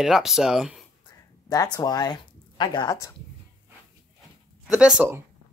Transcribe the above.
It up, so that's why I got the Bissell.